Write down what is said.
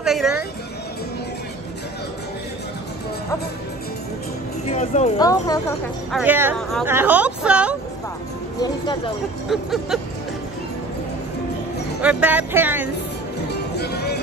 Later. Okay. He got Zoe. Oh, okay. All right. Yeah, so I hope so. Yeah, he's got Zoe. We're bad parents.